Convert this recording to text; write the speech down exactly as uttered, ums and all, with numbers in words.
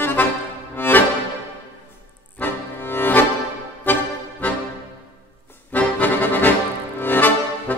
(no speech)